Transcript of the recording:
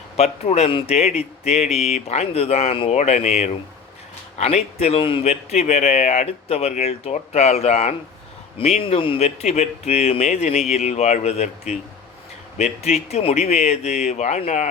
பற்றுடன் தேடித் தேடி பாய்ந்துதான் ஓட நேரும். அனைத்திலும் வெற்றி பெற அடுத்தவர்கள் தோற்றால்தான் மீண்டும் வெற்றி பெற்று மேதினியில் வாழ்வதற்கு. வெற்றிக்கு முடிவேது வாழ்நாள்.